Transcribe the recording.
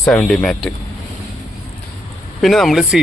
70 മാറ്റ്. പിന്നെ നമ്മൾ